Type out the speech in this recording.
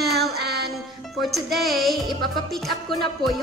And for today, ipapapick up ko na po.